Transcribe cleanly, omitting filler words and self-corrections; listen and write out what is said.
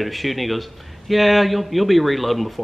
Shooting. He goes, yeah, you'll be reloading before.